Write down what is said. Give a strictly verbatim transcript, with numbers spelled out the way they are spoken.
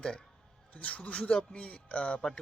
দেয়। যদি শুধু শুধু আপনি।